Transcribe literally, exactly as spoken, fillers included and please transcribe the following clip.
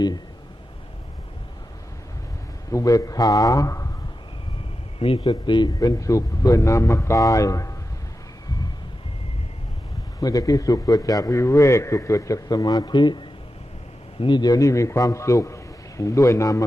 อุเบกขา มีสติเป็นสุขด้วยนามกาย เมื่อตะกี้สุขเกิดจากวิเวกสุขเกิดจากสมาธิ นี่เดี๋ยวนี้มีความสุขด้วยนาม